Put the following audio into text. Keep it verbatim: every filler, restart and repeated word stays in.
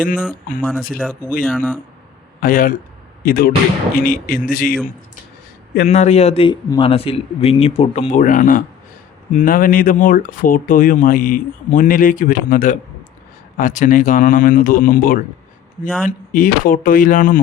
എന്ന് മനസ്സിലാക്കുകയാണ് അയാൾ. ഇതോടെ ഇനി എന്തു ചെയ്യും എന്നറിയാതെ മനസ്സിൽ വിങ്ങിപ്പൊട്ടുമ്പോഴാണ് നവനീതമോൾ ഫോട്ടോയുമായി മുന്നിലേക്ക് വരുന്നത്. അച്ഛനെ കാണണമെന്ന് തോന്നുമ്പോൾ ഞാൻ ഈ ഫോട്ടോയിലാണ്.